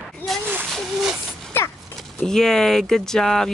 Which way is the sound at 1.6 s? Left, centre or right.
Left.